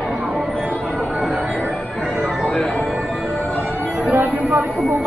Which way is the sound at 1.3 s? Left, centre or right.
Right.